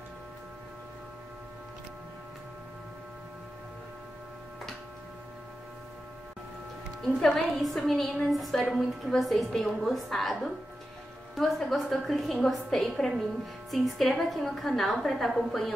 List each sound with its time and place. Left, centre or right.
7.2 s a woman's voice: centre